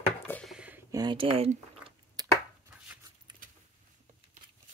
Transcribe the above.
Yeah, I did.